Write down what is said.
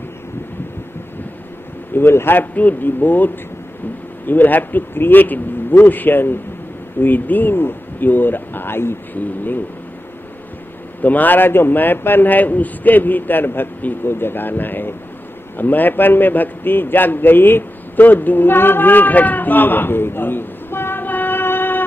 You will have to devote, you will have to create devotion within your I feeling. तुम्हारा जो मैंपन है उसके भीतर भक्ति को जगाना है। मैंपन में भक्ति जग गई तो दूरी भी घटती रहेगी।